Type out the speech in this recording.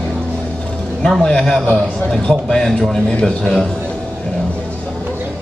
Normally I have a whole band joining me, but you know.